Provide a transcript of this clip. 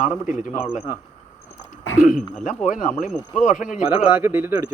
നാടൻ പെട്ടിയില്ലേ ചുമ്മാ ഉള്ളേ എല്ലാം പോയെന്ന്. നമ്മൾ ഈ 30 വർഷം കഴിഞ്ഞ് പല ട്രാക്ക് ഡിലീറ്റ് അടിച്ചു.